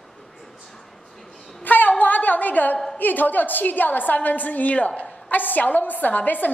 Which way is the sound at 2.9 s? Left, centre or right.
Left.